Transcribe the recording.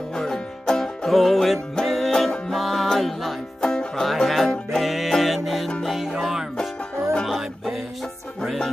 Word, though it meant my life, for I had been in the arms of my best friend.